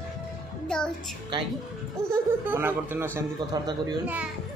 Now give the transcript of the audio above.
ଦଉଛି। କାହିଁକି ମନା କରୁଥିଲି ନା ସେମିତି କଥାବାର୍ତ୍ତା କରିବନି? ନା।